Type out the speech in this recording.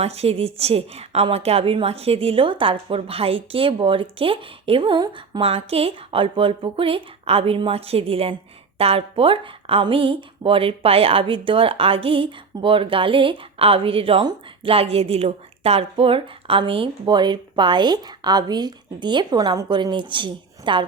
মাখিয়ে দিচ্ছে। আমাকে আবির মাখিয়ে দিল, তারপর ভাইকে, বরকে এবং মাকে অল্প অল্প করে আবির মাখিয়ে দিলেন। তারপর আমি বরের পায়ে আবির দেওয়ার আগেই বর গালে আবিরের রং লাগিয়ে দিল। তারপর আমি বরের পায়ে আবির দিয়ে প্রণাম করে নিচ্ছি।